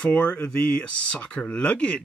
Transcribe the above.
For the soccer luggage.